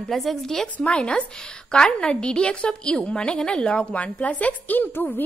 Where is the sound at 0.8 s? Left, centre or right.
Left.